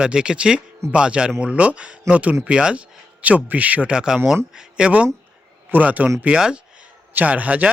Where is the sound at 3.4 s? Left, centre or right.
Right.